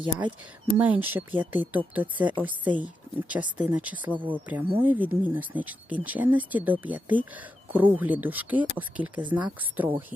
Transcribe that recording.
5 менше 5, тобто це ось цей частина числової прямої від мінус нескінченності до 5, круглі дужки, оскільки знак строгий.